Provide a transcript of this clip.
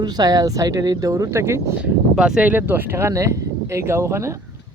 সাইডের এই দৌড় থেকে বাসে আইলে 10 টাকা নেয় এই গাঁওখানে।